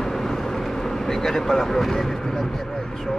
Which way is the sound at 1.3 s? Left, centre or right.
Centre.